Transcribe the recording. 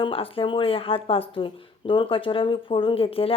असल्यामुळे हात भाजतोय. 2 कचोऱ्या मी फोडून घेतलेल्या.